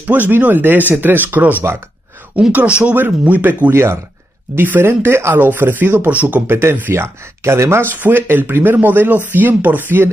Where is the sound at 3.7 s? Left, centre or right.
Right.